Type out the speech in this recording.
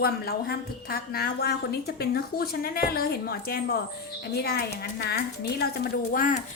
มเราห้ามทึกทักนะว่าคนนี้จะเป็นเนื้อคู่ฉันแน่ๆเลยเห็นหมอแจนบอกไม่ได้อย่างนั้นนะนี้เราจะมาดูว่า